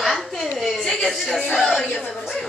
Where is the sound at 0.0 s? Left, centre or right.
Centre.